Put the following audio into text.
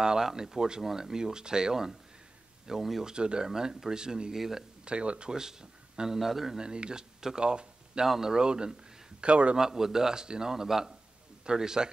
Out and he poured some on that mule's tail, and the old mule stood there a minute, and pretty soon he gave that tail a twist and another, and then he just took off down the road and covered him up with dust, you know, in about 30 seconds.